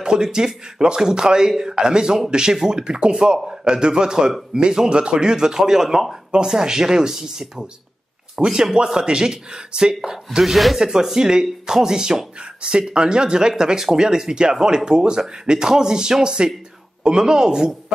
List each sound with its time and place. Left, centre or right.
0.0 s speech: centre
6.3 s speech: centre
10.4 s speech: centre
10.8 s speech: centre